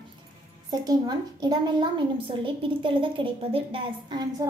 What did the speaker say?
Second one, இடமெல்லாம் என்னும் சொல்லை பிரித்தெழுத கிடைப்பது டேஸ். ஆன்சர்.